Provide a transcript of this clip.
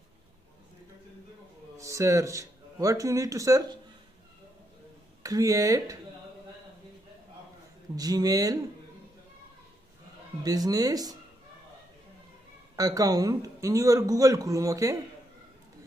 Search. What you need to search? Create Gmail business account in your Google Chrome. Okay.